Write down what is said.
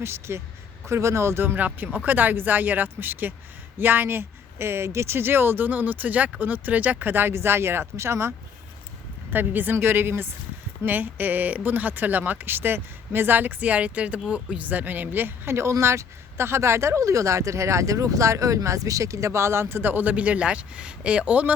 Ki kurban olduğum Rabbim o kadar güzel yaratmış ki yani geçici olduğunu unutturacak kadar güzel yaratmış ama tabii bizim görevimiz ne? Bunu hatırlamak. İşte mezarlık ziyaretleri de bu yüzden önemli. Hani onlar da haberdar oluyorlardır herhalde. Ruhlar ölmez, bir şekilde bağlantıda olabilirler.